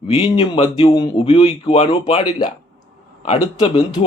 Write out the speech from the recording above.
വീഞ്ഞും മദ്യവും ഉപയോഗിക്കുവാനോ പാടില്ല. അടുത്ത ബന്ധു.